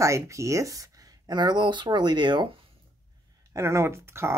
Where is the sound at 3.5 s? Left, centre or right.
Right.